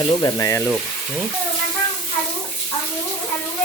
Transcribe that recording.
ทะลุแบบไหนอะลูกหืม คือมันต้องทะลุเอานิ้วทะลุไป